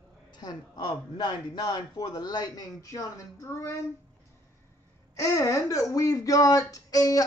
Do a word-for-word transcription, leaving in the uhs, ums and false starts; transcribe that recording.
ten of ninety-nine for the Lightning, Jonathan Drouin. And we've got a